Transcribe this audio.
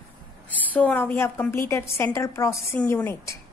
So now we have completed central processing unit.